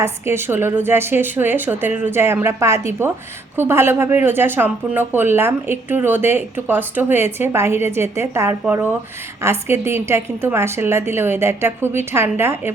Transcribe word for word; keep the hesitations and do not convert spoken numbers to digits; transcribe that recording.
আজকে ষোলো রোজা শেষ হয়ে সতেরো রোজায় আমরা পা দিব। খুব ভালোভাবে রোজা সম্পূর্ণ করলাম। একটু রোদে একটু কষ্ট হয়েছে বাহিরে যেতে, তারপরও আজকের দিনটা কিন্তু মাশাআল্লাহ দিলে ওয়েদারটা খুবই ঠান্ডা।